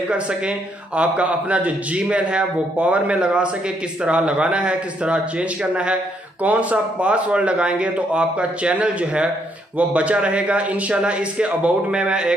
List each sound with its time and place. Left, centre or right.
0.1 s a man's voice: right